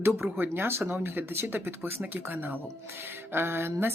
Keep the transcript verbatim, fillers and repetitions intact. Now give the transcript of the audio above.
Доброго дня, шановні глядачі та підписники каналу. На